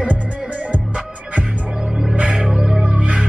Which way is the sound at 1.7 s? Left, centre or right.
Centre.